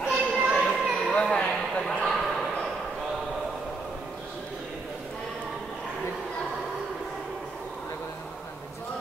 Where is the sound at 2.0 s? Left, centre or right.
Centre.